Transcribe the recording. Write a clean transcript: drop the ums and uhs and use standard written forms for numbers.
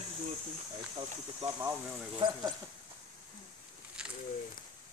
Aí os caras ficam só mal mesmo o negócio, né? É.